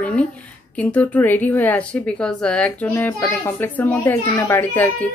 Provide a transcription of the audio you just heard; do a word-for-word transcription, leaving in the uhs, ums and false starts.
করিনি, কিন্তু একটু রেডি হয়ে আছি, because একজনের মানে কমপ্লেক্সের মধ্যে একজনের বাড়িতে আর কি।